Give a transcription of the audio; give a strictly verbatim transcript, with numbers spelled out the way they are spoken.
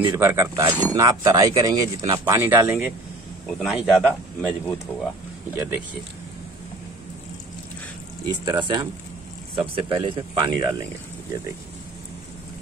निर्भर करता है। जितना आप तराई करेंगे, जितना पानी डालेंगे, उतना ही ज़्यादा मजबूत होगा। यह देखिए, इस तरह से हम सबसे पहले इसमें पानी डालेंगे। ये देखिए।